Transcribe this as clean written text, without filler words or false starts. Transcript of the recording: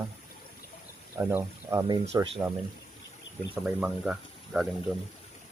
Main source namin. Dun sa may mangga, galing dun.